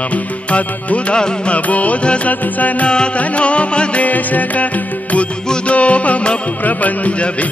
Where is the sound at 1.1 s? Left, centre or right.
Left.